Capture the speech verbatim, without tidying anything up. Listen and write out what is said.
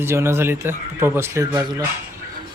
जेवणं झाली तर पप्पा बसलेत बाजूला.